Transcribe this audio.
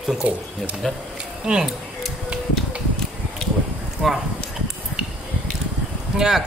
Xương cổ nhiều thịt nhất. Ừ. Ngon. Nha.